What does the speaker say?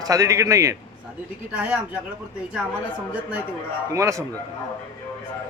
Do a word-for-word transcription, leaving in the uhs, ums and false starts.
साधी तिकीट नाही आहे. साधी तिकीट आहे आमच्याकडे, पण त्याच्या आम्हाला समजत नाही तेवढं. तुम्हाला समजत नाही. हा.